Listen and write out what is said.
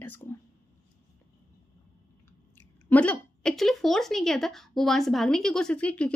को। मतलब actually force नहीं किया था, वो वहां से भागने की कोशिश की क्योंकि।